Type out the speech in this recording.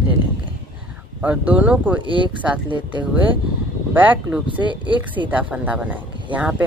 ले लेंगे और दोनों को एक साथ लेते हुए बैक लूप से एक सीधा फंदा बनाएंगे। यहाँ पे।